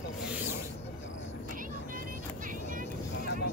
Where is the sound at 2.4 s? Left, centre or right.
Right.